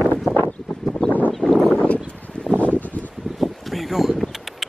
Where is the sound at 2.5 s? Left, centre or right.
Left.